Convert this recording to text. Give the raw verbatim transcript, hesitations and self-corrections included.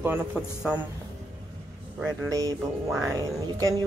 Gonna put some red label wine. You can use